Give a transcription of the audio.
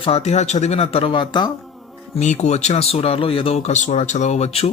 ఫాతిహా చదివిన తర్వాత మీకు వచ్చిన సూరాలో ఏదో ఒక సూరా చదవవచ్చు.